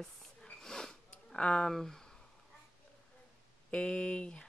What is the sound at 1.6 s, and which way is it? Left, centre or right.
Speech, centre.